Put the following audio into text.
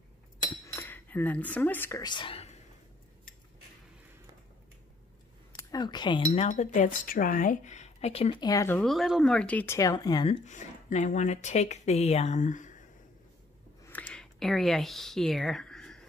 And then some whiskers. Okay, and now that that's dry, I can add a little more detail in. And I want to take the area here.